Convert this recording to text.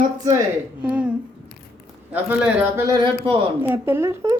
হচ্ছে অ্যাপেলের হেডফোন। অ্যাপেলের।